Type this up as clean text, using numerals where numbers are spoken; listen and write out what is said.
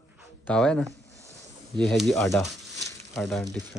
तावा है ना, ये है जी आडा, आडा डिफरेंट।